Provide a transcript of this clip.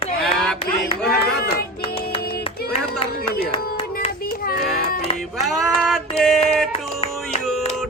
Happy Nabiha. Happy birthday to you.